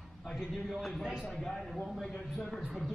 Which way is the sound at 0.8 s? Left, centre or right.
Centre.